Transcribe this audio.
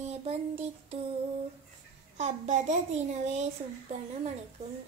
ಬಂದಿತ್ತು. ಹಬ್ಬದ ದಿನವೇ ಸುಬ್ಬನ ಮನೆಗೂ.